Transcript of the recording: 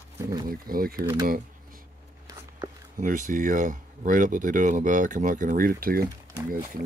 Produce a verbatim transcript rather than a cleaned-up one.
I like, I like hearing that. And there's the uh, write-up that they did on the back. I'm not gonna read it to you. You guys can